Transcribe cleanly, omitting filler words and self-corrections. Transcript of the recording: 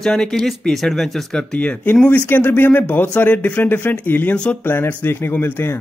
बचाने के लिए स्पेस एडवेंचर्स करती है। इन मूवीज के अंदर भी हमें बहुत सारे different different aliens और प्लैनेट्स देखने को मिलते हैं।